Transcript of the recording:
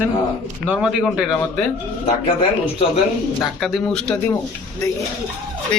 হ্যাঁ। নর্মাদি কোনটা এটার মধ্যে? ধাক্কা দেন, উস্তা দেন। ধাক্কা দিমু, উষ্টা দিমু, দেখি।